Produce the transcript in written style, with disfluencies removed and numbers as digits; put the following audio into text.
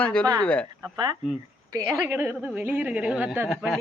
சொல்லிடுவேன். அப்பா பேர கிடக்கிறது வெளியே இருக்கிற.